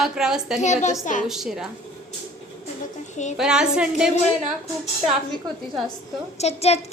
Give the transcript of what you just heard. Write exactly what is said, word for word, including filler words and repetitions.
अकरा वाजता निघत असतो उशिरा. हे बघा हे. पण आज संडेमुळे ना खूप ट्रॅफिक होती जास्त. त्याच्यात.